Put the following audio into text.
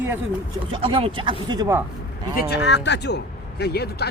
위에서 저기 한번 쫙 붙여줘봐. 밑에 쫙 땄죠? 그냥 얘도 따.